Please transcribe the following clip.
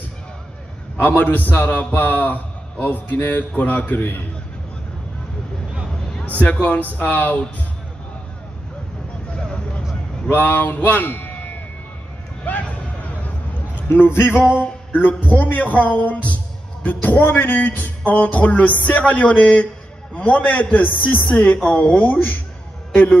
Amadou Saraba of Guinea-Conakry. Seconds out. Round one. Nous vivons le premier round de 3 minutes entre le Sierra Leone Mohamed Cissé en rouge et le